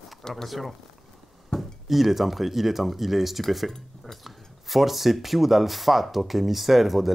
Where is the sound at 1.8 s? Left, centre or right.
Centre.